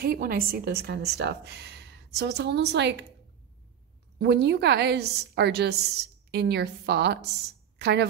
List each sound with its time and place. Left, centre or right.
0.0 s a woman's voice: right
4.2 s a woman's voice: right